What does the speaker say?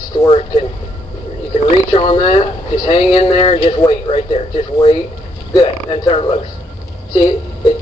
To where you can reach on that. Just hang in there. Just wait right there. Just wait. Good. Then turn it loose. See, it.